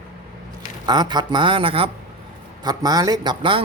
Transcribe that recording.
ถัดมานะครับ ถัดมาเลขดับล่าง